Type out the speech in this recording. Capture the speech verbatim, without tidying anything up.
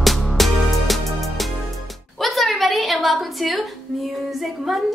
What's up, everybody, and welcome to Music Monday.